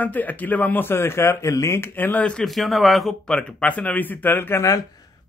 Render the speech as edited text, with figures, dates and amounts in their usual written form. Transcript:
Aquí le vamos a dejar el link en la descripción abajo para que pasen a visitar el canal.